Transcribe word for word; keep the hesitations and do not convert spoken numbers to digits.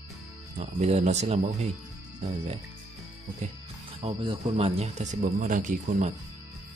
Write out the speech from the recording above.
Đó, bây giờ nó sẽ là mẫu hình rồi vẽ. Ok. Oh, bây giờ khuôn mặt nhé, ta sẽ bấm vào đăng ký khuôn mặt.